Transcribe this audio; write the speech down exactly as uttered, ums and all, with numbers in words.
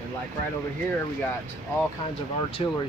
And like right over here, we got all kinds of artillery.